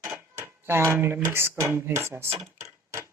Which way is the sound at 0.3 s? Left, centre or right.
Right.